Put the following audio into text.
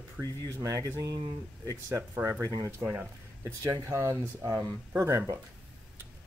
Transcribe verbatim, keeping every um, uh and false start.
Previews magazine, except for everything that's going on. It's Gen Con's um, program book.